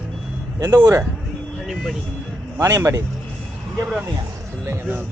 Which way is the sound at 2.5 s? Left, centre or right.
Right.